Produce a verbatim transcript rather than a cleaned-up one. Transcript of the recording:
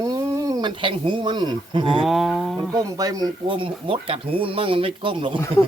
มันแทงหูมัน อ๋อ มันก้มไปมันกลัวมดกัดหูมันมั่งมันไม่ก้มหรอก